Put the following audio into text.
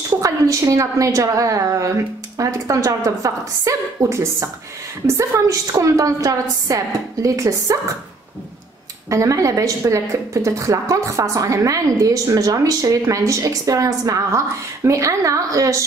قالوا لي شرينا طنجره هذيك طنجره الضغط الساب وتلصق بزاف. راهم يشتكوا من طنجره الساب اللي تلصق. أنا ما على باليش، بالك peut-être la contrefaçon، أنا ما عنديش، ما jamais شريت، ما عنديش expérience معاها، mais أنا.